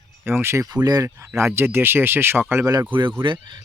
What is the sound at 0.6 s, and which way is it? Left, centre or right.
Speech, right.